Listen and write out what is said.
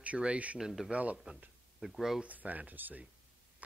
Maturation and development, the growth fantasy.